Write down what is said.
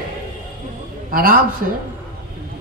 आराम से।